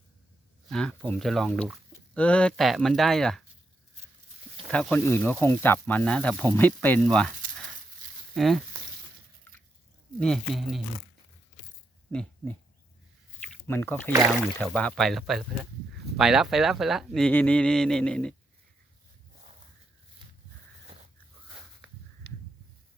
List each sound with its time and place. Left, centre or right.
0.7 s speech: centre
4.7 s speech: centre
8.4 s speech: centre
10.2 s speech: centre
12.1 s speech: centre
13.7 s speech: centre
22.3 s a sound: right